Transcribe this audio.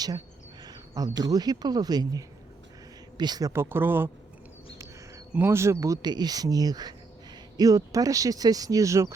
А в другій половині після Покрова може бути і сніг. І от перший цей сніжок.